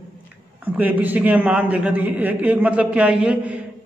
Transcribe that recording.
हमको ABC के मान देखना तो एक मतलब क्या है ये?